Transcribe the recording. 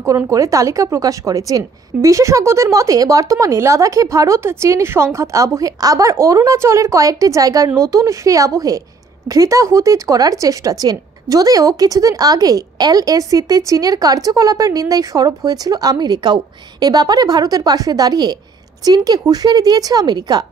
সংস্করণ করে তালিকা প্রকাশ করে চীন। বিশেষজ্ঞদের মতে বর্তমানে লাদাখে ভারত চীন সংঘাত আবহে আবার অরুণাচলের কয়েকটি জায়গার নতুন সেই আবহে ঘৃতাহুতি করার চেষ্টা চীন। যদিও কিছুদিন আগেই এলএসিতে চীনের কার্যকলাপের নিন্দায় সরব হয়েছিল আমেরিকাও। এ ব্যাপারে ভারতের পাশে দাঁড়িয়ে চীনকে হুঁশিয়ারি দিয়েছে আমেরিকা।